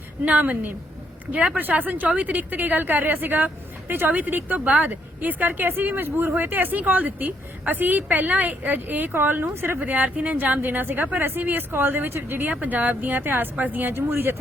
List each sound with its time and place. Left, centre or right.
0.3 s a woman's voice: right
12.5 s speech: right